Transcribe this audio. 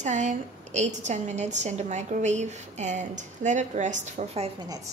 Time 8 to 10 minutes in the microwave and let it rest for 5 minutes.